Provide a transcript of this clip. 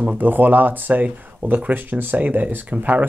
Some of the Ghulat say, or the Christians say, there is comparison.